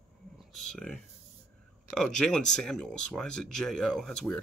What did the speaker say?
Let's see. Oh, Jaylen Samuels. Why is it J-O? That's weird.